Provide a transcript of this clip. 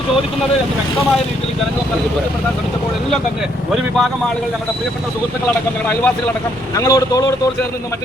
ചോദിക്കുന്നത് എന്ന് വ്യക്തമായ രീതിയിൽ ജനങ്ങളെ പറഞ്ഞ് ബോധ്യപ്പെടുത്താൻ ശ്രമിച്ചപ്പോഴെല്ലാം തന്നെ ഒരു വിഭാഗം ആളുകൾ, ഞങ്ങളുടെ പ്രിയപ്പെട്ട സുഹൃത്തുക്കളടക്കം, ഞങ്ങളുടെ അയൽവാസികളടക്കം ഞങ്ങളോട് തോളോട് തോൾ ചേർന്ന് നിന്ന് മറ്റ്.